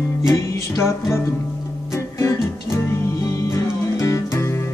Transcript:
He stopped loving her today.